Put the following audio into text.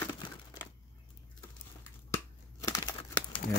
Yeah,